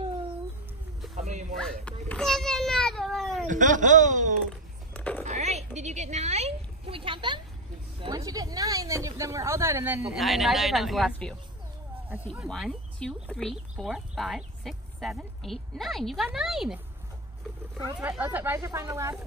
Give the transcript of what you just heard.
How many more are there? There's another one. Oh. All right. Did you get 9? Can we count them? Once you get 9, then we're all done, and then Riser finds the last few. Let's see. 1, 2, 3, 4, 5, 6, 7, 8, 9. You got 9. So let's let Riser find the last.